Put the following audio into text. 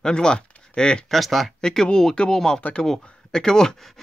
Vamos lá. É, cá está. Acabou, acabou, malta, acabou. Acabou.